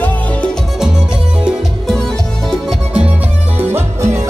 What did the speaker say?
(no speech)